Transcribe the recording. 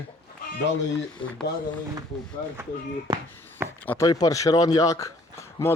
Дали їй, вдарили її по першові. А той першерон як?